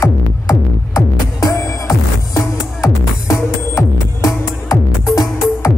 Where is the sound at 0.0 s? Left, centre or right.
Left.